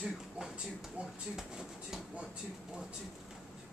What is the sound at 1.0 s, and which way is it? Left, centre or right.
Speech, right.